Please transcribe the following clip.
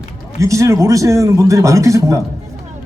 유퀴즈를 모르시는 분들이 많습니다. 유퀴즈.